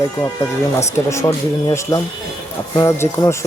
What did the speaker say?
আলাইকুম, আপনাদের জন্য আজকে একটা শর্ট ভিডিও নিয়ে আসলাম। আপনারা যে কোনো।